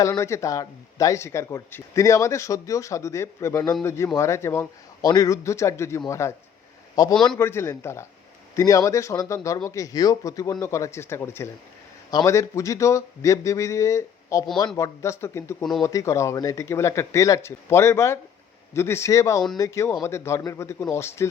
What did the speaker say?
চালানো হয়েছে তার দায় স্বীকার করছি। তিনি আমাদের সদ্য সাধুদেব প্রেমানন্দজি মহারাজ এবং অনিরুদ্ধাচার্যজি মহারাজ অপমান করেছিলেন তারা। তিনি আমাদের সনাতন ধর্মকে হেয় প্রতিপন্ন করার চেষ্টা করেছিলেন। আমাদের পূজিত দেবদেবীদের অপমান বরদাস্ত কিন্তু কোনো মতেই করা হবে না। এটি কেবল একটা ট্রেলার ছিল। পরের বার যদি সে বা অন্য কেউ আমাদের ধর্মের প্রতি কোনো অশ্লীল